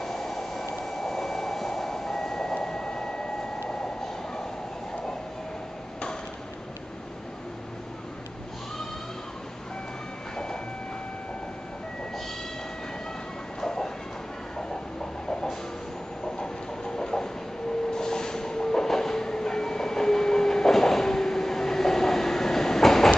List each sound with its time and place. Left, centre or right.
0.0 s a sound: centre
10.3 s train: centre
13.6 s train: centre
16.9 s train: centre